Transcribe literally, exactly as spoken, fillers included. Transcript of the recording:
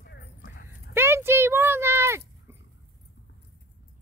Benji Walnut!